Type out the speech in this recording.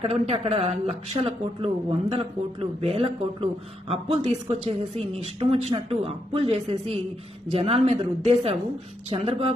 ఎక్కడ ఉంటే అక్కడ లక్షల కోట్లు, వందల కోట్లు, వేల కోట్లు అప్పులు తీసుకొచ్చేసేసి నీ ఇష్టం వచ్చినట్టు అప్పులు చేసేసి జనాల మీద రుద్దేశావు. చంద్రబాబు.